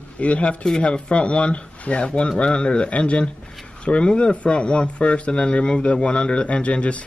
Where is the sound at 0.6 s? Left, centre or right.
Left.